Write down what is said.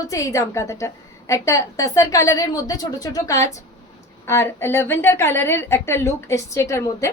হচ্ছে এই জামকাঁথাটা, একটা তাসার কালারের মধ্যে ছোট ছোট কাজ আর ল্যাভেন্ডার কালারের একটা লুক এসছে এটার মধ্যে।